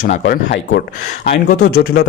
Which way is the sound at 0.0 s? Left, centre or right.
Left.